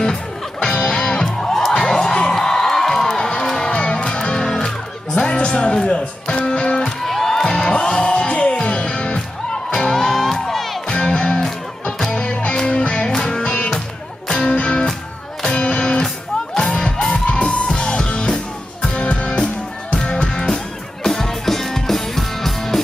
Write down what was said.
Окей. Знаете, что надо делать? Окей.